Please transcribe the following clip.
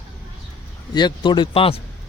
એક તોડી 5.